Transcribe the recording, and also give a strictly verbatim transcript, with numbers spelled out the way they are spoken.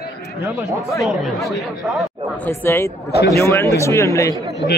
يلا جبت الصور. أخي سعيد، اليوم عندك شوية المليح.